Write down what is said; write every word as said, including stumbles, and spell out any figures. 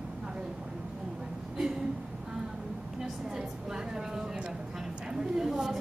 Not really important anyway. Um, You know, since it's black, I'm thinking about the kind of fabric. Been involved.